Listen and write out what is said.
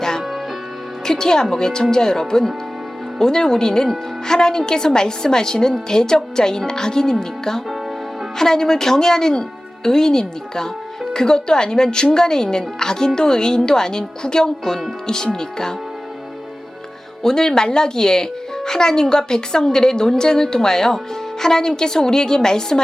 큐티 안목의 청자 여러분, 오늘 우리는 하나님께서 말씀하시는 대적자인 악인입니까? 하나님을 경외하는 의인입니까? 그것도 아니면 중간에 있는 악인도 의인도 아닌 구경꾼이십니까? 오늘 말라기에 하나님과 백성들의 논쟁을 통하여 하나님께서 우리에게 말씀하시는